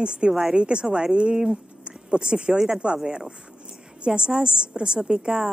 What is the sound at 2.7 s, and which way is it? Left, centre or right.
Speech, right.